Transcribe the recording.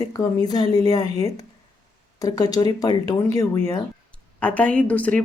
कमी झालेले आहेत, तर कचोरी पलटवून घेऊया. आता ही दुसरी.